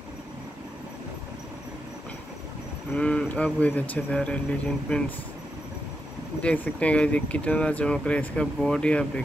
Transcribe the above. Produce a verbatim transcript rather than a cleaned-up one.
हम्म अब गाइस अच्छे से आ रहे हैं लीजेंड प्रिंट्स। देख सकते हैं गाइस ये कितना चमक रहा है इसका बॉडी आप देख।